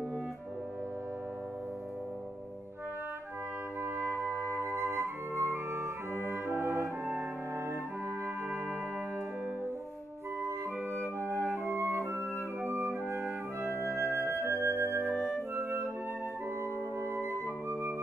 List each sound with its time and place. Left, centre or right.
4.1 s music: right
11.1 s flute: right
17.0 s music: right